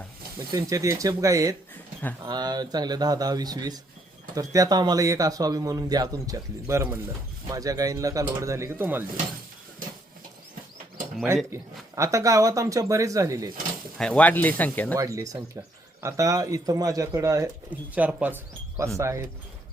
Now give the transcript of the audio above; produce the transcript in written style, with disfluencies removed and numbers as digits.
मग त्यांच्यात HF गाय आहेत चांगल्या 10-10, 20-20, तर त्यात आम्हाला एक असावी म्हणून द्या तुमच्यातली. बरं म्हणलं, माझ्या गायींना कालवड झाली की तुम्हाला देऊ. म्हणजे आहेत की. आता गावात आमच्या बरेच झालेले आहेत. वाढली संख्या ना? वाढली संख्या. आता इथं माझ्याकडं आहे ही चार पाच, पाच सहा आहेत.